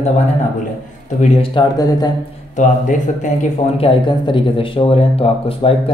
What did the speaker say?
दबाना ना भूलें। तो वीडियो स्टार्ट कर लेते हैं। तो आप देख सकते हैं कि फ़ोन के आइकन्स तरीके से शो हो रहे हैं, तो आपको स्वाइप।